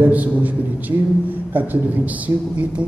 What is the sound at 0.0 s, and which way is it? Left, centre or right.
A woman's voice, right.